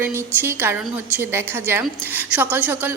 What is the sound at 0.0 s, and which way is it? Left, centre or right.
A woman's voice, centre.